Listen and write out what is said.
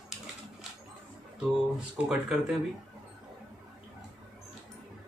तो इसको कट करते हैं अभी।